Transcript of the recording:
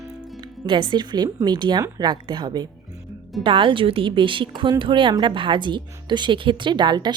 গ্যাসের flame medium রাখতে হবে। ডাল যদি বেশিক্ষণ ধরে আমরা ভাজি তো সেক্ষেত্রে ডালটা